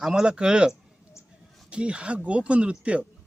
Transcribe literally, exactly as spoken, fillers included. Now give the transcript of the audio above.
आम्हाला कळलं की हा गोपनृत्य.